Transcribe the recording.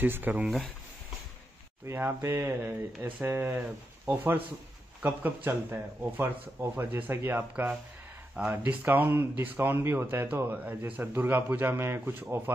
कोशिश करूँगा। तो यहाँ पे ऐसे ऑफर्स कब कब चलता है? ऑफर जैसा कि आपका डिस्काउंट भी होता है, तो जैसा दुर्गा पूजा में कुछ ऑफर।